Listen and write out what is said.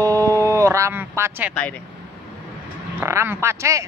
Rampace ta ini. Rampace.